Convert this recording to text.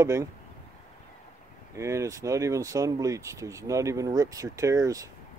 And it's not even sun bleached. There's not even rips or tears.